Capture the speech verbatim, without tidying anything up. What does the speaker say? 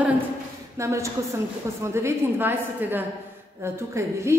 Namreč, ko sem, ko smo devetindvajsetega tukaj bili,